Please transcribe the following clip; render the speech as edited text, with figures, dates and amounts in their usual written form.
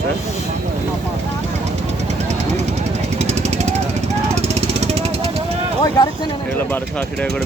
এগুলো 1280 টাকা করে।